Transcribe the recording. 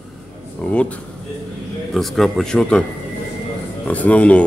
Вот доска почета основного.